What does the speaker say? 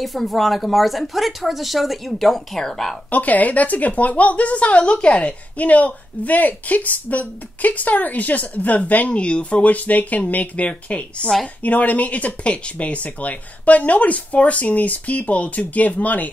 From Veronica Mars and put it towards a show that you don't care about. Okay, that's a good point. Well, this is how I look at it. You know, the Kickstarter is just the venue for which they can make their case. Right. You know what I mean? It's a pitch, basically. But nobody's forcing these people to give money.